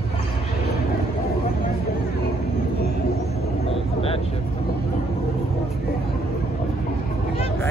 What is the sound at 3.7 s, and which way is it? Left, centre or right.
Vehicle, centre.